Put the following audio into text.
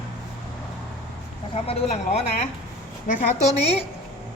นะครับมาดูหลังล้อนะ นะครับ ตัวนี้